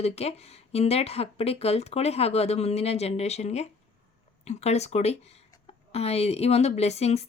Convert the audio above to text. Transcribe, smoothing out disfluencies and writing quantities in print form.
ಅದಕ್ಕೆ ಹಿಂದೇಟು ಹಾಕಬೇಡಿ, ಕಲ್ತ್ಕೊಳ್ಳಿ ಹಾಗೂ ಅದು ಮುಂದಿನ ಜನ್ರೇಷನ್ಗೆ ಕಳಿಸ್ಕೊಡಿ. ಈ ಒಂದು ಬ್ಲೆಸ್ಸಿಂಗ್ಸ್.